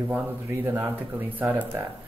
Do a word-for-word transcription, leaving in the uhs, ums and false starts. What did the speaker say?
We wanted to read an article inside of that.